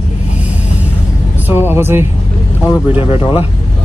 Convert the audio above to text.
सो अब चाहिँ अर्को भिडियो भेटौँ होला।